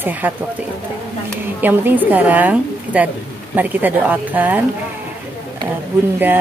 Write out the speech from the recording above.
Sehat waktu itu. Yang penting sekarang mari kita doakan Bunda.